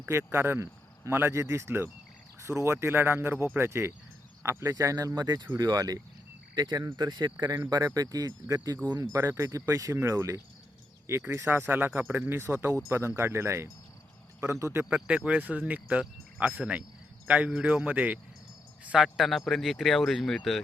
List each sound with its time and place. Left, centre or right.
0.0 s speech: right
7.9 s speech: right
14.8 s speech: centre
18.9 s speech: centre